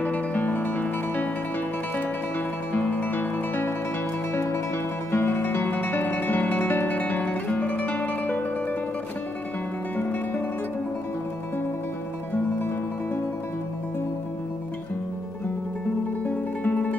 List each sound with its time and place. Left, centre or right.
0.0 s music: left
2.7 s music: left
4.3 s music: left
16.3 s guitar: left